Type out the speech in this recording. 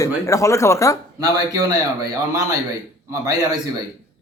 ভাই। এটা হলের খাবার খা। না ভাই, কেউ নাই আমার ভাই, আমার মা নাই ভাই, আমার ভাই হারাইছি ভাই।